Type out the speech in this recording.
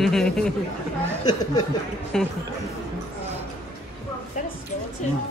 Is that a skeleton?